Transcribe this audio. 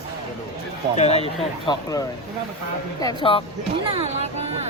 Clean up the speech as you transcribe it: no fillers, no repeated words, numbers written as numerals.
เจออะไรอยู่ช็อกเลย แบบช็อก นี่น่ารักอ่ะ